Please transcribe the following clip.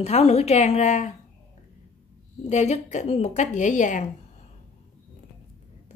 Tháo nữ trang ra, đeo rất một cách dễ dàng.